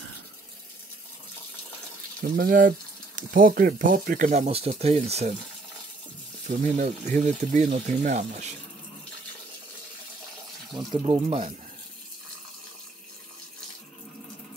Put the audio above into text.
Men paprikorna måste jag ta in sen. För de hinner inte bli någonting med annars. De har inte blomma än.